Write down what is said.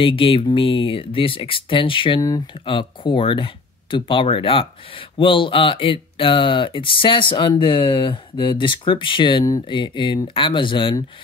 They gave me this extension cord to power it up. Well, it says on the description in Amazon.